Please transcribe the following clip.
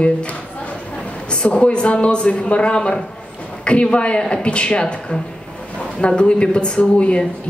Сухой занозой в мрамор кривая опечатка на глыбе поцелуя.